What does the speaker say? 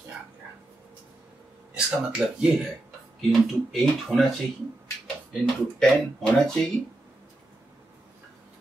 आ गया। इसका मतलब ये है कि इंटू 8 होना चाहिए, इंटू 10 होना चाहिए।